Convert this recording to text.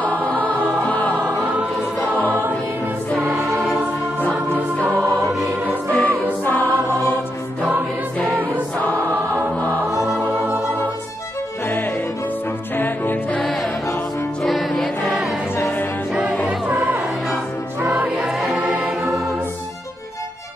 Sanctus Dominus Deus, Sanctus Dominus Deus Sabaoth, Dominus Deus Sabaoth. Plenus sunt caeli et terra, caeli et terra, caeli et terra, gloria eius.